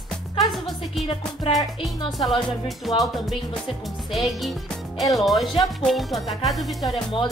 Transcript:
Caso você queira comprar em nossa loja virtual também você consegue. É loja.atacadovitoriamoda.